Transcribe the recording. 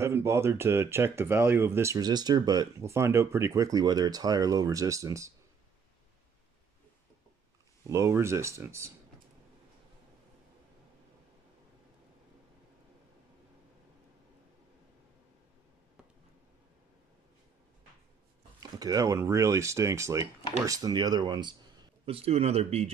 I haven't bothered to check the value of this resistor, but we'll find out pretty quickly whether it's high or low resistance. Low resistance. Okay, that one really stinks, like worse than the other ones. Let's do another BJ.